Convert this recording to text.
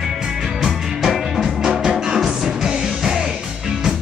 I said, hey, hey.